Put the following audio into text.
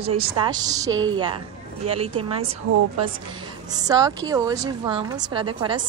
Já está cheia. E ali tem mais roupas. Só que hoje vamos pra decoração.